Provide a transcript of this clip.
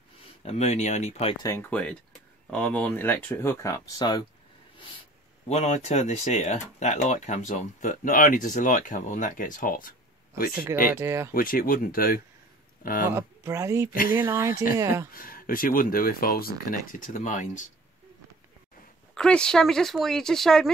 And Mooney only paid 10 quid. I'm on electric hookup, so when I turn this here, that light comes on. But not only does the light come on, that gets hot. That's a good idea. Which it wouldn't do. What a bloody brilliant idea. Which it wouldn't do if I wasn't connected to the mains. Chris, show me just what you just showed me.